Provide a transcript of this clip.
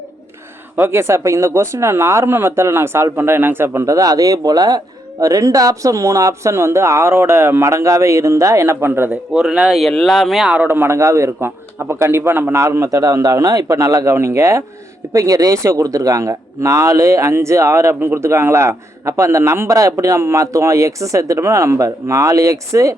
Okay sir, இப்போ இந்த கொஸ்டினை நார்மல் மெத்தடில் நாங்கள் சால்வ் பண்ணுறோம். என்னங்க சார் பண்ணுறது? அதே போல் ரெண்டு ஆப்ஷன் மூணு ஆப்ஷன் வந்து ஆறோட மடங்காகவே இருந்தால் என்ன பண்ணுறது? ஒரு நேரம் எல்லாமே ஆறோட மடங்காகவே இருக்கும். அப்போ கண்டிப்பாக நம்ம நார்மல் மெத்தடாக வந்தாகணும். இப்போ நல்லா கவனிங்க. இப்போ இங்கே ரேஷியோ கொடுத்துருக்காங்க, 4 5 6 அப்படின்னு கொடுத்துருக்காங்களா? அப்போ அந்த நம்பரை எப்படி நம்ம மாற்றுவோம்? எக்ஸஸ் எடுத்துட்டோம்னா நம்பர் 4 எக்ஸு.